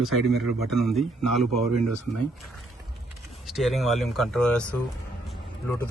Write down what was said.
Side mirror button ఉంది. నాలుగు power Windows ఉన్నాయి. Steering volume controllers, Bluetooth.